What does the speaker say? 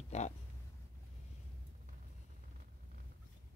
That.